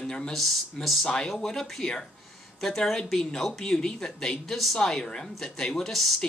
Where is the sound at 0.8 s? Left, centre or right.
Centre.